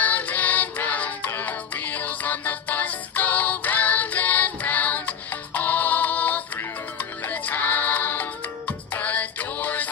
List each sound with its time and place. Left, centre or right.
0.0 s music: left